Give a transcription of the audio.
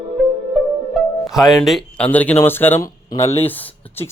Hi అండి, అందరికీ నమస్కారం. నల్లీస్ చిక్స్.